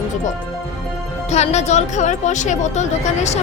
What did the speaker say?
যুবক। ঠান্ডা জল খাওয়ার পর সে বোতল দোকানের সামনে।